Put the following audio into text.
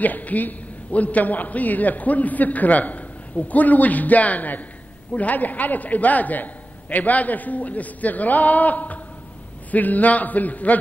يحكي وانت معطيه لكل فكرك وكل وجدانك. كل هذه حالة عبادة. عبادة شو؟ الاستغراق في الرجل.